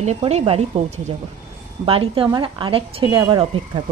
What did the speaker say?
গেলে পরে বাড়ি পৌঁছে যাব। বাড়িতে আমার আরেক ছেলে আবার অপেক্ষা।